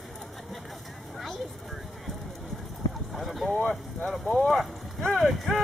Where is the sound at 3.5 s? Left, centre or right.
Left.